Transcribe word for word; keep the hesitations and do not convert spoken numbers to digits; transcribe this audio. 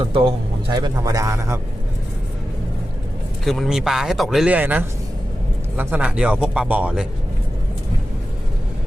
ส่วนตัวผมผมใช้เป็นธรรมดานะครับ คือมันมีปลาให้ตกเรื่อยๆนะ ลักษณะเดียวกับพวกปลาบ่อเลย